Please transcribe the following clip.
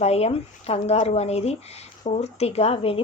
భయం, కంగారు అనేది పూర్తిగా.